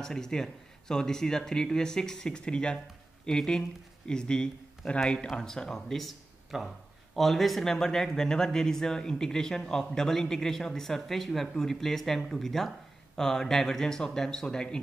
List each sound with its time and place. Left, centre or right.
0.0 s speech: centre